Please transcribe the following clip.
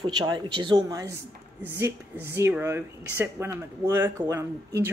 Which is almost zip zero, except when I'm at work or when I'm